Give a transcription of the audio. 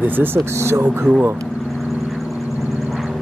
This looks so cool.